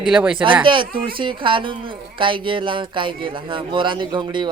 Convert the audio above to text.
दिलं पैसे ना. आणि ते तुळशी खालून काय गेला, काय गेला, हा, मोरानी घोंगडी.